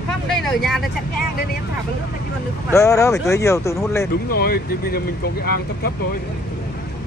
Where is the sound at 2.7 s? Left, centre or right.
Centre.